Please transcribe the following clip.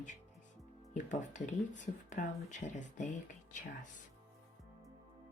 І повторіть цю вправу через деякий час.